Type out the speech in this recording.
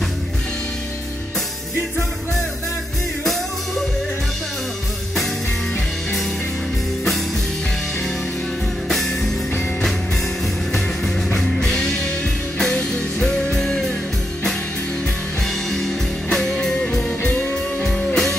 Guitar players like me, oh, yeah, man.